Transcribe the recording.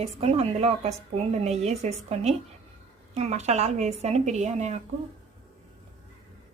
వేసుకొని అందులో ఒక స్పూన్ నెయ్యి వేసేసుకొని మసాలాలు వేసాను. బిర్యానీ ఆకు.